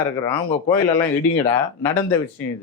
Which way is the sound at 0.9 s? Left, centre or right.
Centre.